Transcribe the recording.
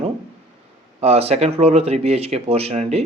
Second ఫ్లోర్లో 3 BHK portion అండి.